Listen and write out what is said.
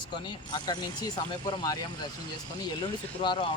చేసుకొని అక్కడి నుంచి సమయపురం మారియమ్మ దర్శనం చేసుకొని ఎల్లుండి శుక్రవారం.